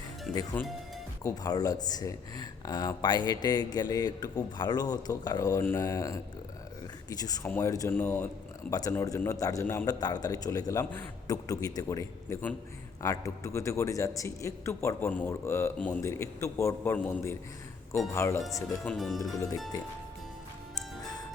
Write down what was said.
দেখুন খুব ভালো লাগছে। পায়ে হেঁটে গেলে একটু খুব ভালো হতো, কারণ কিছু সময়ের জন্য বাঁচানোর জন্য, তার জন্য আমরা তাড়াতাড়ি চলে গেলাম টুকটুকিতে করে। দেখুন, আর টুকটুকিতে করে যাচ্ছি, একটু পরপর মন্দির, একটু পরপর মন্দির, খুব ভালো লাগছে দেখুন মন্দিরগুলো দেখতে।